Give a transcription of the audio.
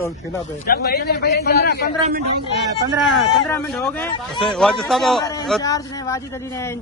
15 minute हो गए। वाजिद साहब। इंचार्ज ने, वाजिद अली ने।